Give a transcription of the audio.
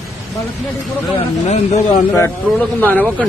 എന്തോ കാണുന്നത്. പെട്രോളൊക്കെ നനവൊക്കെ.